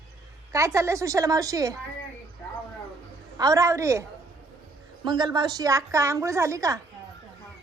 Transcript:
काय चाललंय सुशीला मावशी? आवरा आवरी. मंगल मावशी, अक्का, आंघोळ झाली का?